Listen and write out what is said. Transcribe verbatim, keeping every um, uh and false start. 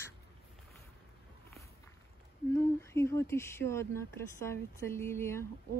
Ну и вот еще одна красавица лилия.